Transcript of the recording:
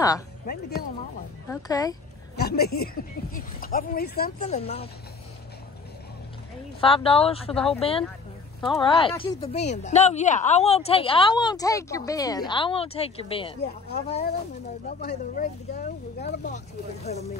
Make me deal on all of them. Okay. I mean, offer me something and I'll... $5 for the whole bin? All right. I keep the bin though. No, yeah, I won't take your bin. I won't take your bin. Yeah, I've had them and there's nobody, they're ready to go. We got a box we can put them in.